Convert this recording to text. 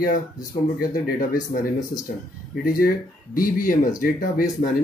गया, जिसको हम लोग कहते हैं database management system. It is a DBMS, database management।